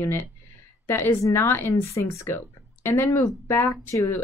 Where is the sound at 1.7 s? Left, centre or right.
Left.